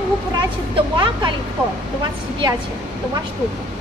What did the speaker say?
Убрать два кольцо, 25, два штука.